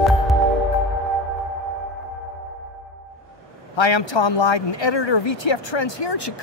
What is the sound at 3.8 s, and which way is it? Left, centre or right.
Speech, left.